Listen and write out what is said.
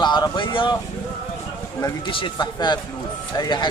العربية ما بيجيش يدفع فيها فلوس اي حاجة.